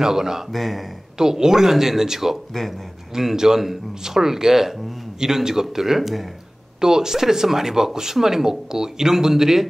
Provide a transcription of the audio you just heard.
하거나 또 오래 앉아 있는 직업, 운전, 설계 이런 직업들, 또 스트레스 많이 받고 술 많이 먹고 이런 분들이.